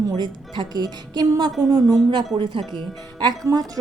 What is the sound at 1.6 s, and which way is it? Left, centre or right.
Speech, right.